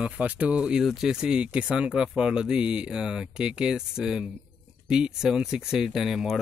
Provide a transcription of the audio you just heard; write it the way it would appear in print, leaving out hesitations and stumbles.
First ఇది వచ్చేసి Kisan craft వాళ్ళది KK P768 అనే మోడల్.